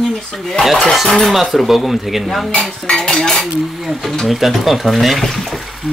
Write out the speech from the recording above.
야채 씹는 맛으로 먹으면 되겠네. 양념 있으면 양념 이겨야지. 일단 뚜껑 덮네.